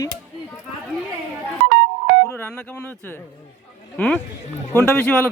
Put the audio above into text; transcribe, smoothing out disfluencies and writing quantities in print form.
পুরো রান্না কেমন হয়েছে? কোনটা বেশি ভালো?